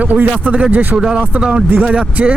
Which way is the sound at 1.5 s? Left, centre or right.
Right.